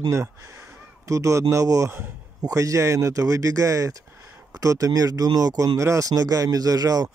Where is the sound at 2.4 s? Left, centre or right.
Right.